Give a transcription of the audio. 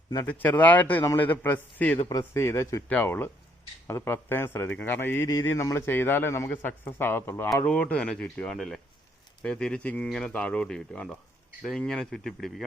എന്നിട്ട് ചെറുതായിട്ട് നമ്മളിത് പ്രസ് ചെയ്ത് പ്രസ് ചെയ്തേ ചുറ്റാവുള്ളൂ. അത് പ്രത്യേകം ശ്രദ്ധിക്കണം. കാരണം ഈ രീതിയിൽ നമ്മൾ ചെയ്താലേ നമുക്ക് സക്സസ് ആകത്തുള്ളൂ. താഴോട്ട് തന്നെ ചുറ്റും കണ്ടില്ലേ, ഇത് തിരിച്ചിങ്ങനെ താഴോട്ട് ചുറ്റും കണ്ടോ, ഇത് ഇങ്ങനെ ചുറ്റി പിടിപ്പിക്കുക.